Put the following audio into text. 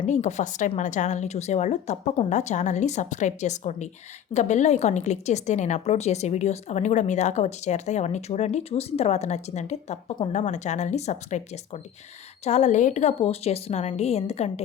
ఇంకా first time మన ఛానల్ని చూసేవాళ్ళు తప్పకుండా ఛానల్ని సబ్స్క్రైబ్ చేసుకోండి. ఇంకా బెల్ ఐకాన్ని క్లిక్ చేస్తే నేను అప్లోడ్ చేసే వీడియోస్ అవన్నీ కూడా మీ దాకా వచ్చి చేరతాయి. అవన్నీ చూడండి. చూసిన తర్వాత నచ్చిందంటే తప్పకుండా మన ఛానల్ని సబ్స్క్రైబ్ చేసుకోండి. చాలా లేట్గా పోస్ట్ చేస్తున్నానండి, ఎందుకంటే.